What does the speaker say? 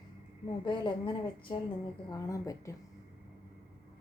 Mobile എങ്ങനെ വെച്ചാൽ നിങ്ങൾക്ക് കാണാൻ പറ്റും?